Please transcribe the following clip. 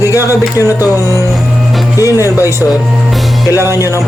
Ikakabit nyo na tong inner visor, kailangan nyo ng